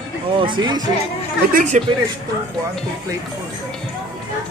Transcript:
Oh, see. I think she finished two plate full.